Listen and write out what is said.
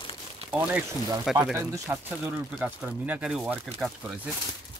অনেক সুন্দর। আর পাটটা কিন্তু সাতটা জোরের উপরে কাজ করা, মিনাকারি ওয়ার্কের কাজ করা হয়েছে।